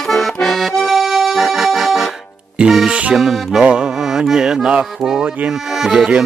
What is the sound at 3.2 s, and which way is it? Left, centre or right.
Music, centre.